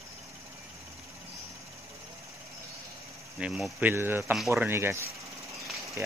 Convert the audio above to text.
Ini mobil tempur nih guys.